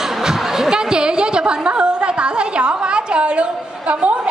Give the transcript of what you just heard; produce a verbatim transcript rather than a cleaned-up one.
Các anh chị ở dưới chụp hình má Hương đây tạo thấy rõ quá trời luôn. Còn muốn.